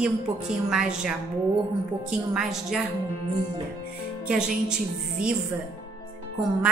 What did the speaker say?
Um pouquinho mais de amor, um pouquinho mais de harmonia, que a gente viva com